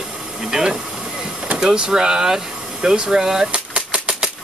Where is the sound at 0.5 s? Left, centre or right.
Centre.